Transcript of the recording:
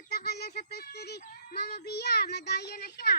Takala sa pwesto ni Mama Bia, madaya na siya.